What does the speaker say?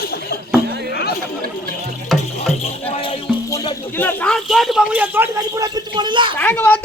இல்ல, நான் தோட்டு பார்க்க, என் தோட்டு கட்டி பூரா பிரிச்சு போடல. நாங்க.